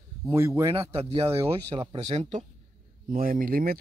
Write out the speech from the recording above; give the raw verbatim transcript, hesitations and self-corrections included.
Muy buena hasta el día de hoy, se las presento. nueve milímetros.